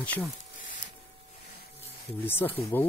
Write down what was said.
Ночам. И в лесах, и в болотах.